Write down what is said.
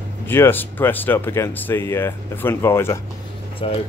Just pressed up against the front visor. So.